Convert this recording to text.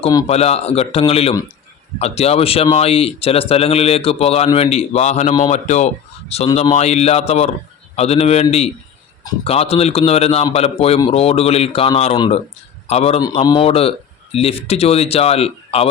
പല ഘട്ടങ്ങളിലും അത്യാവശ്യമായി ചില സ്ഥലങ്ങളിലേക്ക് പോകാൻ വേണ്ടി വാഹനമോ മറ്റോ സ്വന്തമായില്ലാത്തവർ അതിനുവേണ്ടി കാത്തു നിൽക്കുന്നവരെ നാം പലപ്പോഴും റോഡുകളിൽ കാണാറുണ്ട്. അവർ നമ്മോട് ലിഫ്റ്റ് ചോദിച്ചാൽ.